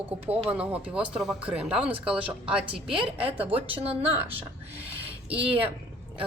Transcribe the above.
Окупованого півострова Крим. Да? Вони сказали, що "а тепер це вотчина наша". І